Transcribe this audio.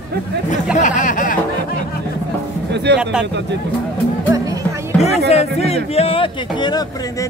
Es cierto, Dice Silvia que quiere aprender.